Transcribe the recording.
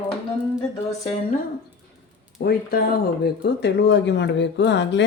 ಒಂದೊಂದೇ ದೋಸೆಯನ್ನು ಒಯ್ತಾ ಹೋಗಬೇಕು, ತೆಳುವಾಗಿ ಮಾಡಬೇಕು. ಆಗಲೇ.